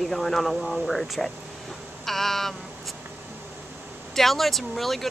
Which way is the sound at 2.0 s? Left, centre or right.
Centre.